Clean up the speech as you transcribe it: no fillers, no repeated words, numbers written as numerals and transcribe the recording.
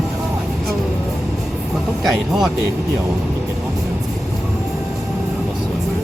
เออ มันต้องไก่ทอดเด็กพี่เดียวต้องกินไก่ทอดแล้ว รถสวยมาก